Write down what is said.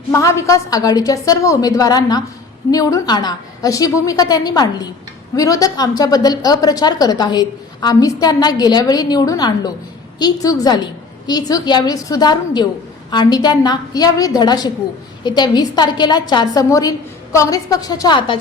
महाविकास आघाडीच्या सर्व उमेदवारांना निवडून आणा, अशी भूमिका त्यांनी मांडली. विरोधक आमच्याबद्दल अप्रचार करत आहेत. आम्हीच त्यांना गेल्यावेळी निवडून आणलो. ही चूक झाली. ही चूक यावेळी सुधारून घेऊ आणि त्यांना यावेळी धडा शिकवू. येत्या 20 तारखेला 4 समोरील काँग्रेस पक्षाच्या आता.